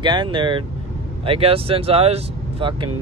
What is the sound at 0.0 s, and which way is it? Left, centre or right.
Speech, centre.